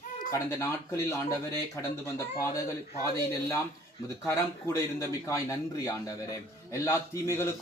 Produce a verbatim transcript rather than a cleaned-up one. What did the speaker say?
கடந்த நாட்களில் ஆண்டவரே, கடந்து வந்த பாதைகள் பாதையிலெல்லாம் உமது கரம் கூட இருந்தமைக்காய் நன்றி ஆண்டவரே. எல்லா தீமைகளுக்கும்.